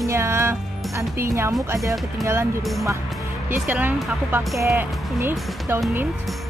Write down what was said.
Anti nyamuk ada ketinggalan di rumah. Jadi sekarang aku pakai ini daun mint.